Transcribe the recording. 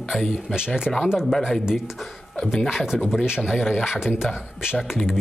اي مشاكل عندك، بل هيديك من ناحية ال operation هيريحك انت بشكل كبير.